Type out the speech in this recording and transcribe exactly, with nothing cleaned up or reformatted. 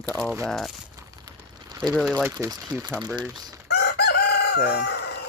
Look at all that. They really like those cucumbers. So.